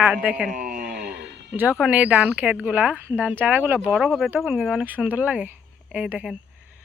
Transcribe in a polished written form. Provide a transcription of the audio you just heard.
আর দেখেন যখন এই ধান ক্ষেতগুলা, ধান চারাগুলো বড় হবে তখন কিন্তু অনেক সুন্দর লাগে। এই দেখেন।